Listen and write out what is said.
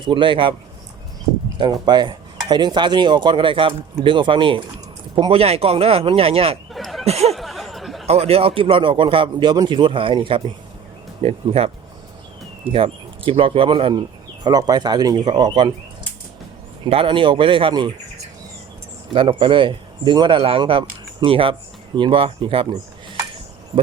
สุดเลยครับ ดันเข้าไป ให้ดึงสายตัวนี้ออกก่อนก็ได้ครับ ดึงออกฝั่งนี้ ผมบ่ใหญ่กล้องเด้อมันใหญ่ยาก เอาเดี๋ยวเอากิ๊บล็อกออกก่อนครับ เดี๋ยวมันสิรุดหายนี่ครับนี่ เดี๋ยวนี่ครับ นี่ครับกิ๊บล็อกตัวมันอันเอาล็อกปลายสายตัวนี้อยู่ครับออกก่อน ดันอันนี้ออกไปเลยครับนี่ ดันออกไปเลย ดึงมาด้านหลังครับ นี่ครับเห็นบ่นี่ครับนี่